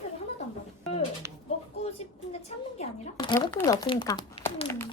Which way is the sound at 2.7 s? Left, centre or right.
Centre.